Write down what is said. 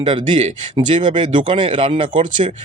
দিয়ে যেভাবে দোকানে রান্না করছে।